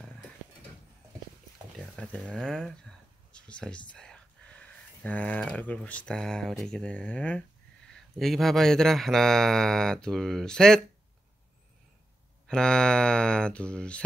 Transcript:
우리 아가들 줄 서 있어요. 자, 얼굴 봅시다. 우리 애기들. 여기 봐봐 얘들아. 하나 둘 셋. 하나 둘 셋.